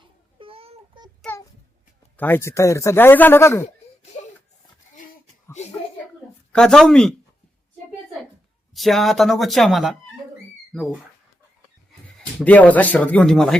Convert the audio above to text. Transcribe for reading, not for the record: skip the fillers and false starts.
कायची तयारी चालली आहे? झालं का ग? का जाऊ मी? चहा आता नको, चहा मला नको. देवाचा आशीर्वाद घेऊन दे मला.